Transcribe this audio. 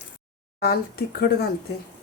लाल तिखट घालते.